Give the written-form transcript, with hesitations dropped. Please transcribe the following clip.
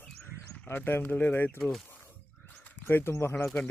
ಆ ಟೈಮ್ದಲ್ಲಿ ರೈತರು ಕೈ ತುಂಬ ಹಣ ಕಂಡು.